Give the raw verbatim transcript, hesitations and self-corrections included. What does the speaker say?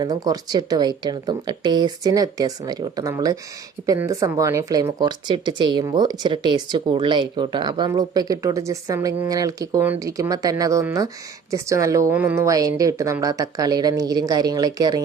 കുറച്ചിട്ട് വഴറ്റണതും ടേസ്റ്റിന് വ്യത്യാസം വരും കേട്ടോ. നമ്മൾ ഇപ്പോൾ എന്ത് സംഭവമാണെങ്കിൽ ഫ്ലെയിം കുറച്ചിട്ട് ചെയ്യുമ്പോൾ ഇച്ചിരി ടേസ്റ്റ് കൂടുതലായിരിക്കും കേട്ടോ. അപ്പോൾ നമ്മൾ ഉപ്പൊക്കെ ഇട്ടുകൊണ്ട് ജസ്റ്റ് നമ്മളിങ്ങനെ ഇളക്കിക്കൊണ്ടിരിക്കുമ്പോൾ തന്നെ അതൊന്ന് ജസ്റ്റ് നല്ലോണം ഒന്ന് വഴണ്ടി കിട്ടും. നമ്മുടെ ആ തക്കാളിയുടെ നീരും കാര്യങ്ങളൊക്കെ ഇറങ്ങി.